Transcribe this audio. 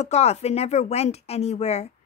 Took off. It never went anywhere.